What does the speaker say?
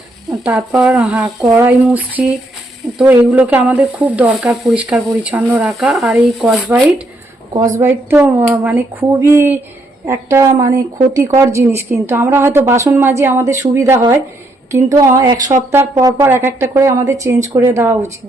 তারপর হ্যাঁ কড়াই মুছছি। তো এগুলোকে আমাদের খুব দরকার পরিষ্কার পরিচ্ছন্ন রাখা। আর এই কসবাইট তো মানে খুবই একটা মানে ক্ষতিকর জিনিস, কিন্তু আমরা হয়তো বাসন মাজি আমাদের সুবিধা হয়, কিন্তু এক সপ্তাহ পর পর এক একটা করে আমাদের চেঞ্জ করে দেওয়া উচিত।